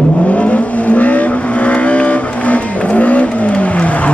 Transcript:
(no speech)